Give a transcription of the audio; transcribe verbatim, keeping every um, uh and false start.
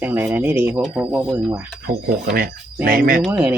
จังไดล่ะนี่ดีหกหกบ่เบิ่งว่ะ หกหกกับแม่ แม่ ไหนแม่ อยู่มือนี่